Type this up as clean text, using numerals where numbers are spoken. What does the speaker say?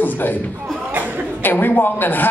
Day. And we walked in.